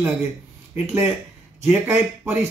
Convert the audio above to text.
લાગે. એટલે જે કાંઈ પરિસ્થિતિ.